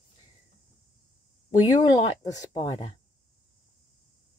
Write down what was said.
Well, you're like the spider.